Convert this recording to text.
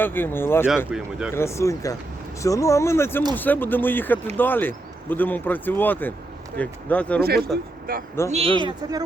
Дякуємо, і ласка. Дякуємо, дякуємо. Красунька. Все, ну а ми на цьому все будемо їхати далі. Будемо працювати. Як, да, це робота? Ждуть? Да. Да? Ні, це не.